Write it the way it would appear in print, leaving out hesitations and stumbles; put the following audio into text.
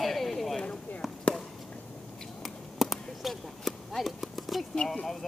I don't care. Who said that? I did. 16-2. I was.